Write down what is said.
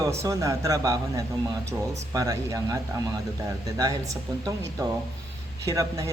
Na trabaho na itong mga trolls para iangat ang mga Duterte dahil sa puntong ito, hirap na